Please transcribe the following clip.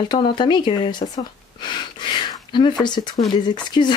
Le temps d'entamer que ça sort. La meuf, elle se trouve des excuses.